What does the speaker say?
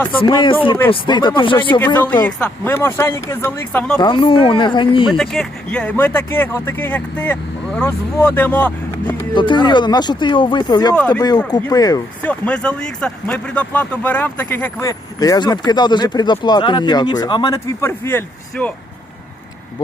В смислі пустий? Та ти вже все випив. Ми мошенники з OLX, воно Та ну, пусте. не ганіть. Ми таких, отаких, як ти, розводимо. То ти його, на що ти його випив? Я б тебе його купив. Все, ми з OLX, ми предоплату беремо таких, як ви. І всьо. Та я ж не вкидав навіть предоплату ніякої. Зараз ти мені все, а в мене твій портфель, все.